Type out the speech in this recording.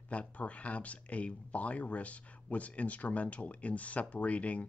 that perhaps a virus was instrumental in separating